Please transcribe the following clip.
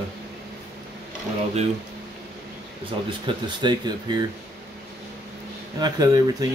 What I'll do is I'll just cut the steak up here, and I cut everything.